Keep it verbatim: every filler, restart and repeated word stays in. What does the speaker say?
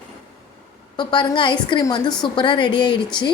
இப்போ பாருங்கள், ஐஸ்கிரீம் வந்து சூப்பராக ரெடி ஆகிடுச்சு.